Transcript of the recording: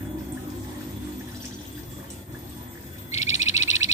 (no speech)